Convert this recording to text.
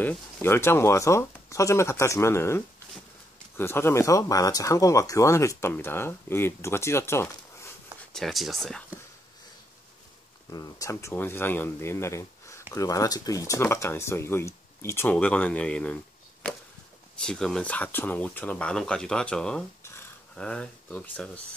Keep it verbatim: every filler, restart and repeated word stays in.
열 장 모아서 서점에 갖다 주면은 그 서점에서 만화책 한 권과 교환을 해줬답니다. 여기 누가 찢었죠? 제가 찢었어요. 음, 참 좋은 세상이었는데 옛날엔. 그리고 만화책도 이천 원밖에 안 했어요. 이거 이천오백 원 했네요, 얘는. 지금은 사천 원, 오천 원, 만 원까지도 하죠. 아, 너무 비싸졌어.